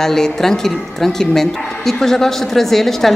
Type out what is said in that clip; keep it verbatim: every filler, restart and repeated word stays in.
Ler tranquil, tranquilamente. E depois eu gosto de trazê-las, estar.